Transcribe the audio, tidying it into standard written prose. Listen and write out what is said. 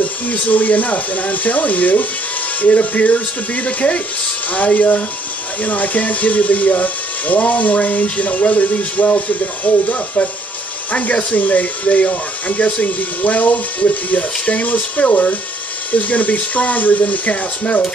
Easily enough, and I'm telling you, it appears to be the case. I can't give you the long range, you know, whether these welds are going to hold up, but I'm guessing they are. I'm guessing the weld with the stainless filler is going to be stronger than the cast metal.